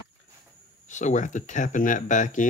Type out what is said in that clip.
So after tapping that back in,